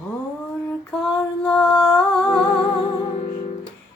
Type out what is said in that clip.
Korkarlar.